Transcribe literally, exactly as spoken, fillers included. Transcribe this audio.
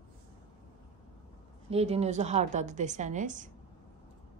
Lady'nin özü hardadır desəniz.